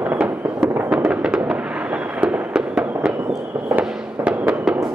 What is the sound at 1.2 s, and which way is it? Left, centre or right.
Fireworks, centre.